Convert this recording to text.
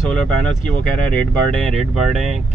Solar panels की वो कह रहे हैं रेट बढ़ रहे हैं, रेट बढ़ रहे हैं।